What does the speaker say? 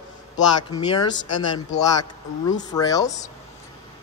Black mirrors, and then black roof rails.